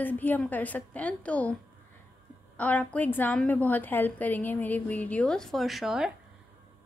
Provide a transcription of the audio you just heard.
भी हम कर सकते हैं। तो और आपको एग्ज़ाम में बहुत हेल्प करेंगे मेरी videos for sure.